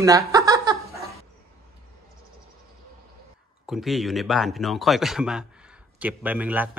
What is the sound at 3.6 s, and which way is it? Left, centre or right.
Speech, centre.